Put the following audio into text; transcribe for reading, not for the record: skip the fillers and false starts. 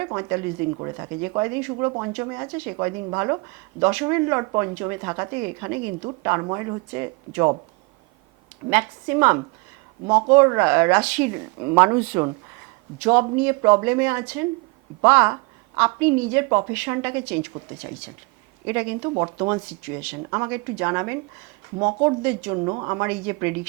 45 দিন করে থাকে। যে কয়দিন শুক্র পঞ্চমে আছে সে কয়দিন ভালো। দশমের লর্ড পঞ্চমে থাকাতে এখানে কিন্তু টার্ময়েল হচ্ছে জব। ম্যাক্সিমাম মকর রাশির মানুষজন জব নিয়ে প্রবলেমে আছেন বা আপনি নিজের প্রফেশনটাকে চেঞ্জ করতে চাইছেন। এটা কিন্তু বর্তমান সিচুয়েশন। আমাকে একটু জানাবেন মকরদের জন্য আমার এই যে প্রেডিকশন।